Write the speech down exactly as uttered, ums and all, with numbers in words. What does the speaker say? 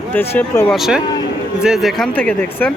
দেশে প্রবাসে যে যেখান থেকে দেখছেন।